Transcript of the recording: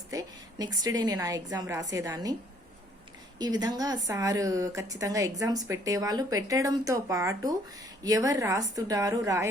Next day నేను ఆ exam రాసేదాన్ని. ఈ విధంగా సారు ఖచ్చితంగా ఎగ్జామ్స్ పెట్టేవాళ్ళు. పెట్టడంతో పాటు ఎవరు రాస్తున్నారు,